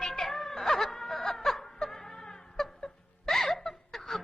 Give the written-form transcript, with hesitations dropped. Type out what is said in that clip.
பண்ணிட்டேன்.